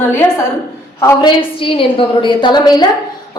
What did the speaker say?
இல்லையா, sir அவ்ரேல் Stein என்பவருடைய தலைமையில.